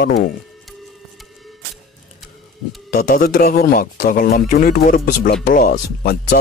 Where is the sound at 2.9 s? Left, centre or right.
Left.